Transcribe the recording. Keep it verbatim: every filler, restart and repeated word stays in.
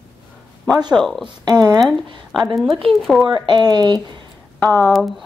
Marshalls, and I've been looking for a uh,